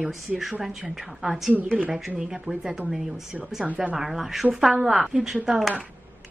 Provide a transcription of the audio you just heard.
游戏输翻全场啊！近一个礼拜之内应该不会再动那个游戏了，不想再玩了，输翻了。电池到了。